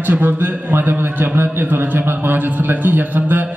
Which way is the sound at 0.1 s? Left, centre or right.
Right.